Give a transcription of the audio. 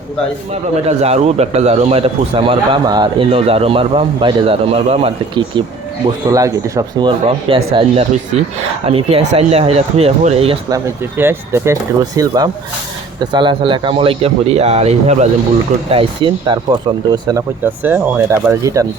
মারবাম এটা ঝাড়ু, একটা ঝাড়ু মার, এটা ফুসা মারবাম, আর এনো ঝাড়ু মারবাম, বাইরে ঝাড়ু মারবাম, আর কি কি বস্তু লাগে এটা সব সিমরবাম। পেঁয়াজ আইনা থইছি আমি, পেঁয়াজ আইনা হাইরা থুইয়া পরে এই গেছিলাম, এই যে পেঁয়াজ, তো পেঁয়াজটা সিলবাম, তো চালা চালা কামো লাগিয়া পড়ি। আর এই ভাবলা যে ব্লুটুথ আইসিন, তার পছন্দ হয়েছে না কইতাছে, ওখানে আবার রিটার্ন।